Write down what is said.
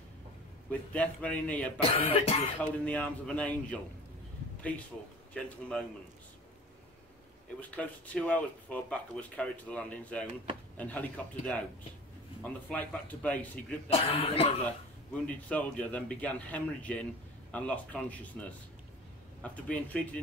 With death very near, Backer felt he was held in the arms of an angel. Peaceful, gentle moments. It was close to 2 hours before Backer was carried to the landing zone and helicoptered out. On the flight back to base, he gripped the hand of another wounded soldier, then began hemorrhaging and lost consciousness. After being treated